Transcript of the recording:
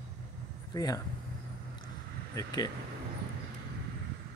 Fija, es que.